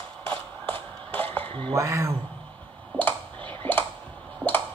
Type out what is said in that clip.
Wow.